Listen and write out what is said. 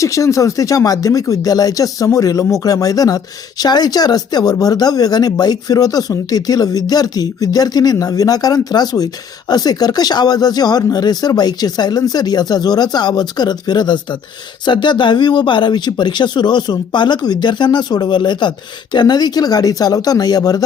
शिक्षण संस्थेच्या माध्यमिक विद्यालयाच्या समोरील मोकळ्या मैदानात शाळेच्या रस्त्यावर भरधाव वेगाने बाईक फिरवत असून तेथील विद्यार्थी विद्यार्थिनींना विनाकारण त्रास होईल असे कर्कश आवाजाचे हॉर्न, रेसर बाईकचे सायलेन्सर याचा जोराचा आवाज करत फिरत असतात. सध्या 10वी व 12वीची परीक्षा सुरू असून पालक विद्यार्थ्यांना सोडवायला येतात, त्यांना देखील गाडी चालवताना या भरधाव.